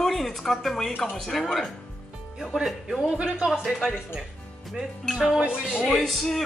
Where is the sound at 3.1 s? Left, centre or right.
Right.